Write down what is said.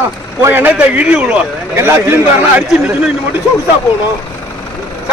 உன் எண்ணத்தை இழி விழுவோம். எல்லா திமுக அடிச்சு நிக்கணும், இன்னும் மட்டும் சொகுசா போகணும்.